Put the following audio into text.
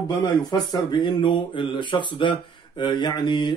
ربما يفسر بأنه الشخص ده يعني.